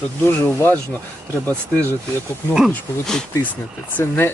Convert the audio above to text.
Дуже уважно треба стежити, яку кнопочку ви тут тиснете. Це не